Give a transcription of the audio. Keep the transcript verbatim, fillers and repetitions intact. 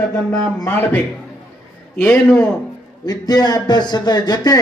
ಅದನ್ನ ಮಾಡಬೇಕು. ಏನು ವಿದ್ಯಾಭ್ಯಾಸದ ಜೊತೆ.